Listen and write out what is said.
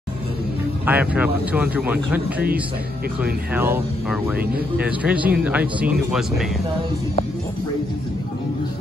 I have traveled 201 countries, including hell, Norway, and the strangest thing I've seen was man.